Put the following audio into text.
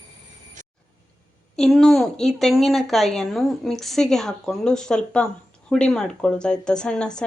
ಇನ್ನು ಈ ತೆಂಗಿನಕಾಯಿಯನ್ನು ಮಿಕ್ಸಿಗೆ ಹಾಕ್ಕೊಂಡು ಸ್ವಲ್ಪ ಹುಡಿ ಮಾಡ್ಕೊಳ್ಳೋದು ಆಯಿತಾ, ಸಣ್ಣ.